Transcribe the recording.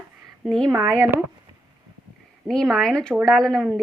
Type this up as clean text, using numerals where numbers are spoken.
నీ మాయను చూడాలని ఉంది.